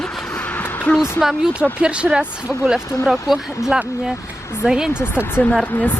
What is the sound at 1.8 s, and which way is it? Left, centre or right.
Speech, centre.